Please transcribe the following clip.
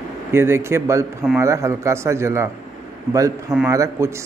ये देखिए बल्ब हमारा हल्का सा जला, बल्ब हमारा कुछ।